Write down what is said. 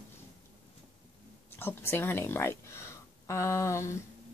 Hope I'm saying her name right.